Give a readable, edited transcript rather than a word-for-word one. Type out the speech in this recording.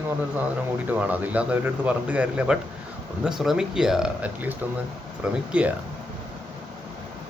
എന്ന് പറഞ്ഞൊരു സാധനം കൂടിയിട്ട് വേണം. അതില്ലാത്തവരുടെ അടുത്ത് പറഞ്ഞിട്ട് കാര്യമില്ല. ബട്ട് ഒന്ന് ശ്രമിക്കുക, അറ്റ്ലീസ്റ്റ് ഒന്ന് ശ്രമിക്കുക.